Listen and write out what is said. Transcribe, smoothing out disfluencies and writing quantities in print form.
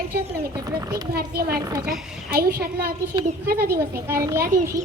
त्यांच्याच नव्हे तर प्रत्येक भारतीय माणसाच्या आयुष्यातला अतिशय दुःखाचा दिवस आहे, कारण या दिवशी.